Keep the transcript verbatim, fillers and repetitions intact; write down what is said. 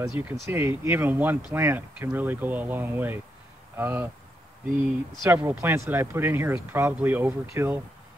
As you can see, even one plant can really go a long way. Uh, the several plants that I put in here is probably overkill.